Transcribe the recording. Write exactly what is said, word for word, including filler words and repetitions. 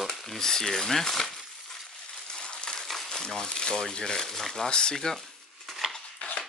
Insieme andiamo a togliere la plastica.